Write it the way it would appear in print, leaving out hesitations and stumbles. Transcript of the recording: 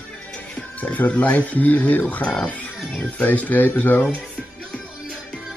Kijk, ik vind het lijntje hier heel gaaf. Met twee strepen zo.